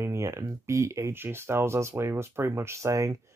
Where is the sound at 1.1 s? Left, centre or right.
Right.